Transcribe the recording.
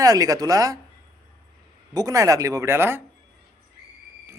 लागली का तुला? भूक नाही लागली बबड्याला?